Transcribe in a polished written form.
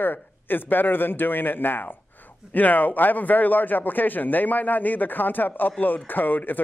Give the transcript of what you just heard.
Is better than doing it now. You know, I have a very large application. They might not need the CONTAP upload code if they're